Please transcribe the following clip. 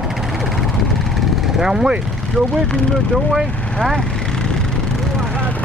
Ben oui, tu vois, puis le dos, hein?